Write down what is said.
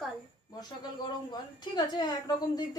বর্ষাকাল, গরমকাল, ঠিক আছে, একরকম দিক।